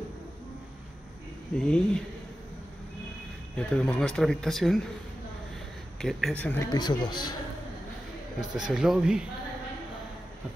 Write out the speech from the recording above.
Y ya tenemos nuestra habitación, que es en el piso 2. Este es el lobby.